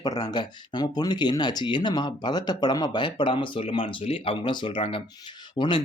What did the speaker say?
பயப்படுறாங்க. நம்ம பொண்ணுக்கு என்ன ஆச்சு? என்னம்மா பதட்டப்படாம பயப்படாம சொல்லுமான்னு சொல்லி அவங்களும் சொல்றாங்க. உன்னை.